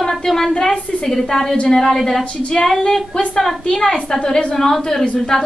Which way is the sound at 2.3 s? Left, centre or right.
Left.